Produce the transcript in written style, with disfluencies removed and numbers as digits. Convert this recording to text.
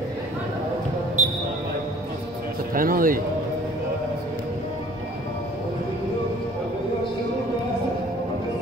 It's a penalty.